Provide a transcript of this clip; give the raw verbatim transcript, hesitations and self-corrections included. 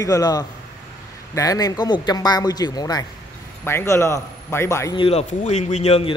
giê lờ để anh em có một trăm ba mươi triệu mẫu này. Bản giê lờ bảy bảy như là Phú Yên, Quy Nhơn gì đó.